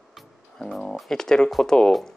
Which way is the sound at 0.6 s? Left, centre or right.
Centre.